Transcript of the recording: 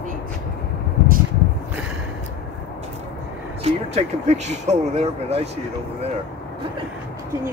See, you're taking pictures over there, but I see it over there. Can you?